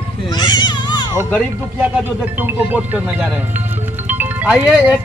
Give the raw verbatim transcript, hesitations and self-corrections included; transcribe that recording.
और गरीब दुखिया का जो देखते हैं उनको वोट करने जा रहे हैं। आइए एक।